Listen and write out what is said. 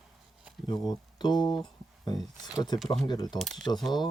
요것도 스카치테이프로 한 개를 더 찢어서.